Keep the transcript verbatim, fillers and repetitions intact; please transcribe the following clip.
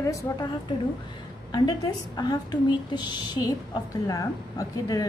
This what I have to do, under this I have to make the shape of the lamp, okay, the